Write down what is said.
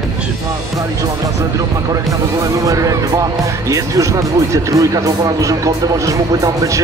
Zaliczona teraz drobna korekta, bo numer 2 jest już na dwójce, trójka złapana dużym kątem, chociaż mógłby tam być.